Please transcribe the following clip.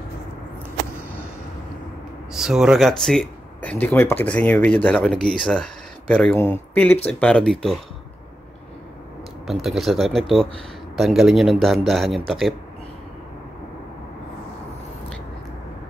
So ragazzi, hindi ko maipakita sa inyo yung video dahil ako nag-iisa. Pero yung Philips ay para dito. Pantanggal sa takip na ito, tanggalin nyo ng dahan-dahan yung takip.